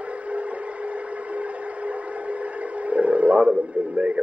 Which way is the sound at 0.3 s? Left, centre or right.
Right.